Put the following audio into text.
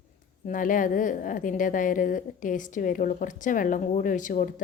എന്നാലേ അത് അതിന്റേതായൊരു ടേസ്റ്റ് വരുള്ളൂ. കുറച്ച് വെള്ളം കൂടി ഒഴിച്ച് കൊടുത്ത്.